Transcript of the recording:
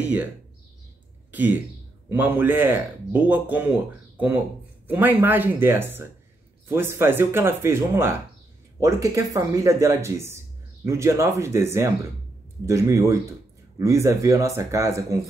Que uma mulher boa como uma imagem dessa fosse fazer o que ela fez? Vamos lá. Olha o que que a família dela disse. No dia 9 de dezembro de 2008, Luísa veio à nossa casa com